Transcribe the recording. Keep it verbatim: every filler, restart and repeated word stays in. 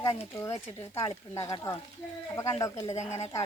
കഞ്ഞിത്തൂവ് വെച്ചിട്ടൊരു താളിപ്പുണ്ടാക്കാം കേട്ടോ. അപ്പോൾ കണ്ടോക്കല്ലേ ഇതെങ്ങനെ താളി.